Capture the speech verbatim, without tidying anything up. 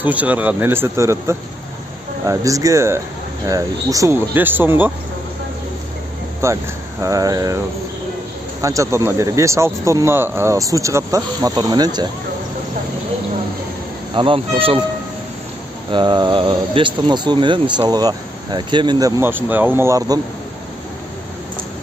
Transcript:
Суу чыгарган элестете берет да. Бизге ушул беш сомго, так, канча тонна бери, беш алты тонна суу чыгат да мотор мененчи. Анан ошол беш тонна суу менен, мисалыга, кеминде мына ушундай алмалардын.